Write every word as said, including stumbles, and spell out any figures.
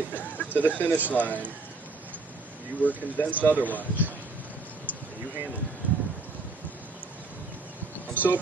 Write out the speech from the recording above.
To the finish line, you were convinced otherwise, and you handled it. I'm so